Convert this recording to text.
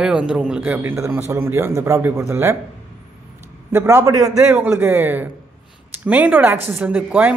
வந்துடும் உங்களுக்கு அப்படின்றத நம்ம சொல்ல முடியும். இந்த ப்ராப்பர்ட்டி பொறுத்தவரை இந்த ப்ராப்பர்ட்டி வந்து உங்களுக்கு மெயின் ரோடு ஆக்சஸ்லேருந்து.